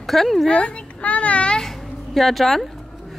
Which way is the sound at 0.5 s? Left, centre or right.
Left.